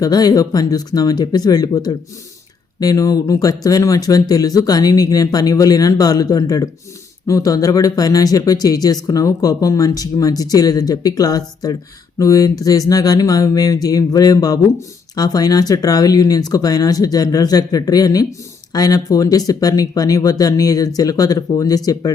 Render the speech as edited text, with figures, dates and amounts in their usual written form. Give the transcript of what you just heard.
కదా, ఏదో ఒక పని చూసుకుందామని చెప్పేసి వెళ్ళిపోతాడు. నువ్వు ఖచ్చితమైన మనిషివని తెలుసు, కానీ నీకు నేను పని ఇవ్వలేనని బాలుతో అంటాడు. నువ్వు తొందరపడి ఫైనాన్షియల్పై చేయి చేసుకున్నావు, కోపం మనిషికి మంచి చేయలేదని చెప్పి క్లాస్ ఇస్తాడు. నువ్వు ఎంత చేసినా కానీ మేము ఇవ్వలేము బాబు, ఆ financial travel యూనియన్స్కు financial general secretary అని ఆయన ఫోన్ చేసి చెప్పారు. నీకు పని ఇవ్వద్దు అన్ని ఏజెన్సీలకు అతడు ఫోన్ చేసి చెప్పాడు.